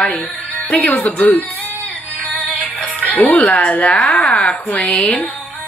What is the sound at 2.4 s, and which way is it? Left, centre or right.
Music, left.